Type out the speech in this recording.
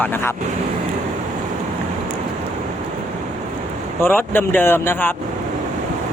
ก่อนนะครับ รถเดิมๆนะครับ